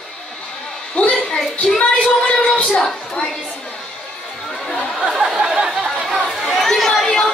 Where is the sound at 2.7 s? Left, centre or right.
Centre.